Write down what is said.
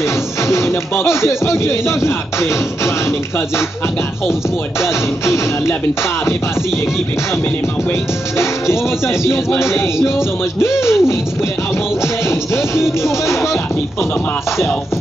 Doing a buck six with me in the cockpit. Grinding cousin, I got hoes for a dozen. Even 11-5 if I see it, keep it coming in my way. That's just as heavy as my name. So much I can't swear I won't change. Got me full of myself.